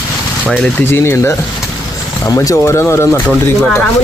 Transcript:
Violet ചീനിയുണ്ട്. അമ്മച്ചി ഓരോന്നോരോന്ന് നട്ടോണ്ടിരിക്കും കേട്ടോ.